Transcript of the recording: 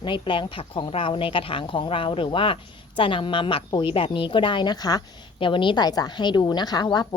ในแปลงผักของเราในกระถางของเราหรือว่าจะนำมาหมักปุ๋ยแบบนี้ก็ได้นะคะ เดี๋ยววันนี้ต่ายจะให้ดูนะคะว่า